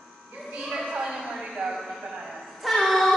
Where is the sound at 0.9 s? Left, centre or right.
Centre.